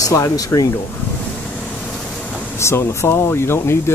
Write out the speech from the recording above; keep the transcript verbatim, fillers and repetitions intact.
Sliding screen door. So in the fall, you don't need to.